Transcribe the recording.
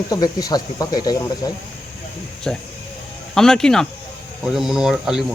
তো ব্যক্তি শাস্তি পাক, এটাই আমরা চাই। আপনার কি নাম? ওই যে মনোয়ার আলী।